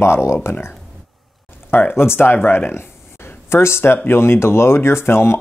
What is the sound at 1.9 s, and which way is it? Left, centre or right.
Speech, left.